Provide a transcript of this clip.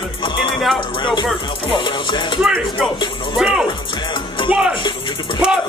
In and out, no burpees. Come on. 3, go. 2, 1. Pop.